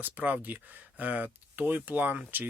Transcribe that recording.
Насправді той план чи